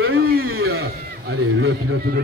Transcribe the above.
Oui. Allez, le pilote de